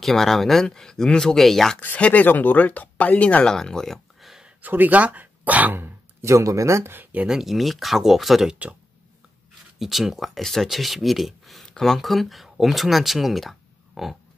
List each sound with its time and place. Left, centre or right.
0.0 s speech: centre
1.8 s speech: left
3.5 s a sound: centre
4.6 s speech: right
6.3 s speech: right
7.0 s speech: right
7.2 s speech: centre
9.8 s speech: centre